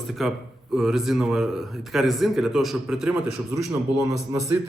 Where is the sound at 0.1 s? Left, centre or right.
Centre.